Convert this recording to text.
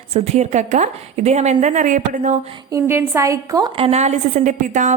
സുധീർ കക്കാർ. ഇദ്ദേഹം എന്തെന്നറിയപ്പെടുന്നു? Indian psycho അനാലിസിസിന്റെ പിതാവ്.